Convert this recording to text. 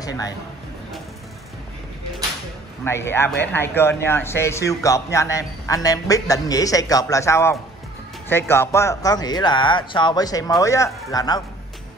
Xe này thì ABS hai kênh nha, xe siêu cọp nha anh em. Anh em biết định nghĩa xe cọp là sao không? Xe cọp á, có nghĩa là so với xe mới á, là nó.